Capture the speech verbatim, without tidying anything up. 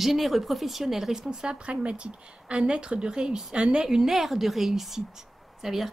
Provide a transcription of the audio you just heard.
Généreux, professionnel, responsable, pragmatique, un être de réussite, un, une ère de réussite. Ça veut dire